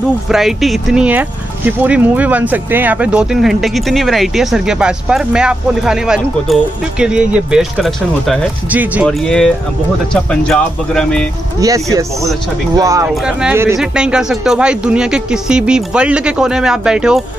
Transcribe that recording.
दूं, वैरायटी इतनी है कि पूरी मूवी बन सकते हैं यहाँ पे, 2-3 घंटे की इतनी वैरायटी है सर के पास। पर मैं आपको दिखाने वाली हूँ आपको तो उसके लिए ये बेस्ट कलेक्शन होता है। जी जी। और ये बहुत अच्छा पंजाब वगैरह में यस, बहुत अच्छा बिकता है। करना है, विजिट नहीं कर सकते हो भाई, दुनिया के किसी भी वर्ल्ड के कोने में आप बैठे हो।